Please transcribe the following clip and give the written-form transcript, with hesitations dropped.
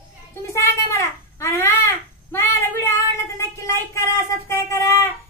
तुम्ही सांगा मला. आणि हा, मला व्हिडिओ आवडला तर नक्की लाईक करा, सबस्क्राईब करा.